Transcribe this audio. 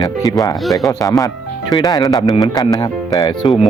ครับคิดว่าแต่ก็สามารถช่วยได้ระดับหนึ่งเหมือนกันนะครับ แต่สู้